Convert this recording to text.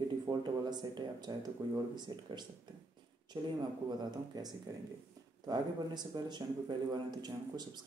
ये डिफ़ॉल्ट वाला सेट है, आप चाहे तो कोई और भी सेट कर सकते हैं। चलिए मैं आपको बताता हूँ कैसे करेंगे। तो आगे बढ़ने से पहले चैनल पर पहली बार आए तो चैनल को सब्सक्राइब।